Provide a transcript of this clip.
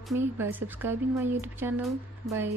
Me by subscribing my YouTube channel, by